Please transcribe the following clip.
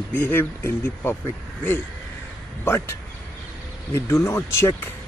Behaved in the perfect way. But we do not check.